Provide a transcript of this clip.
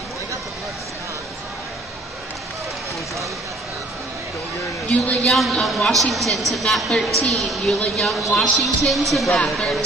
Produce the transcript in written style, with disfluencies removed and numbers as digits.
Eula Young of Washington to mat 13. Eula Young, Washington to mat 13.